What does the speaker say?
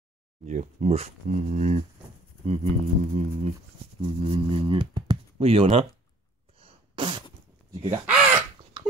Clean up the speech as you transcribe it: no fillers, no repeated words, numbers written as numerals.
You. What are you doing, huh? You got. Ah!